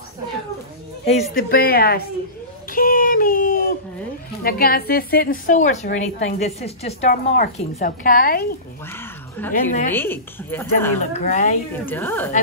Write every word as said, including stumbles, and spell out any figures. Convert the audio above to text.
He's the best. Kimmy. Now, guys, this isn't sores or anything. This is just our markings, okay? Wow, how Isn't that- unique. Yeah. Doesn't he look great? He does.